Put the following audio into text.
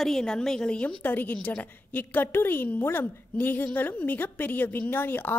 அரிய நன்மைகளையும் தருகின்றன. இக்கட்டுரையின் மூலம் நீங்களும் மிகப்பெரிய விஞ்ஞானி.